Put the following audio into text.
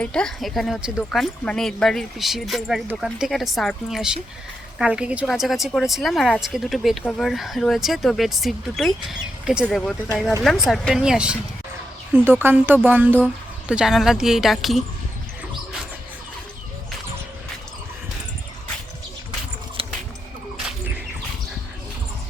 এটা এখানে হচ্ছে দোকান, মানে এর বাড়ির পিসিদের বাড়ির দোকান থেকে একটা সার্ফ নিয়ে আসি। কালকে কিছু কাছাকাছি করেছিলাম, আর আজকে দুটো বেড কভার রয়েছে, তো বেডশিট দুটোই কেচে দেবো, তো তাই ভাবলাম সার্ফটা নিয়ে আসি। দোকান তো বন্ধ, তো জানালা দিয়েই ডাকি।